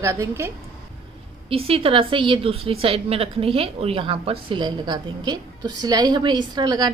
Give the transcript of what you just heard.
लगा देंगे। इसी तरह से ये दूसरी साइड में रखनी है और यहाँ पर सिलाई लगा देंगे। तो सिलाई हमें इस तरह लगानी।